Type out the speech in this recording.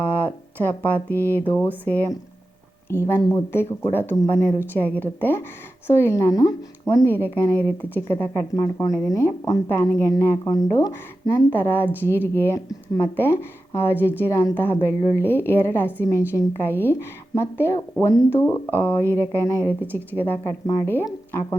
Chapati, dosa, even ಮುದ್ದೆಗೂ ಕೂಡ ತುಂಬಾ ರುಚಿಯಾಗಿರುತ್ತೆ. ಸೊ ಇಲ್ಲಿ ನಾನು ಒಂದು ಹೀರೆಕಾಯಿನ ಈ ರೀತಿ ಚಿಕ್ಕದಾಗಿ ಕಟ್ ಮಾಡ್ಕೊಂಡಿದ್ದೀನಿ. ಒಂದು ಪ್ಯಾನಿಗೆ ಎಣ್ಣೆ ಹಾಕ್ಕೊಂಡು ನಂತರ ಜೀರಿಗೆ ಮತ್ತು ಜಜ್ಜಿರೋ ಅಂತಹ ಬೆಳ್ಳುಳ್ಳಿ, 2 ಹಸಿಮೆಣಸಿನ್ಕಾಯಿ ಮತ್ತು ಒಂದು ಹೀರೆಕಾಯಿನ ಈ ರೀತಿ ಚಿಕ್ಕ ಚಿಕ್ಕದಾಗಿ ಕಟ್ ಮಾಡಿ ಹಾಕೊಂಡು.